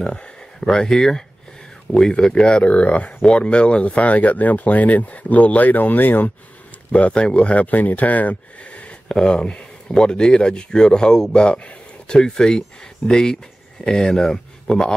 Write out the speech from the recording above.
Right here, we've got our watermelons. I finally got them planted. A little late on them, but I think we'll have plenty of time. What I did, I just drilled a hole about 2 feet deep, and with my